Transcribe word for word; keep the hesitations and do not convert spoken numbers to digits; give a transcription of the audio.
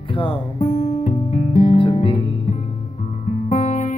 Come to me.